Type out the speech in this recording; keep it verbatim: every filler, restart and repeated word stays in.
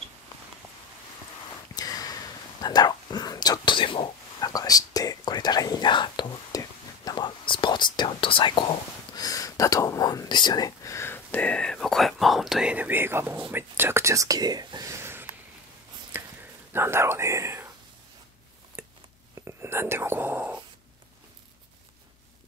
なんだろう、うん、ちょっとでもなんか知ってくれたらいいなと思って。まあ、スポーツってほんと最高だと思うんですよね。で、僕はまあ本当にエヌビーエーがもうめちゃくちゃ好きで、なんだろうね、なんでもこう。